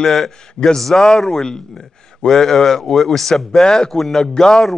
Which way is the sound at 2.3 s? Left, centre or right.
Centre.